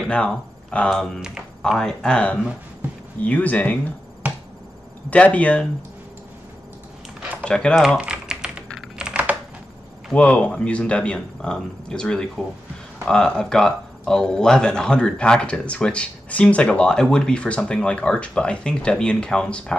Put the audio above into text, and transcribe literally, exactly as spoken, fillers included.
Now, um, I am using Debian. Check it out. Whoa, I'm using Debian. Um, it's really cool. Uh, I've got eleven hundred packages, which seems like a lot. It would be for something like Arch, but I think Debian counts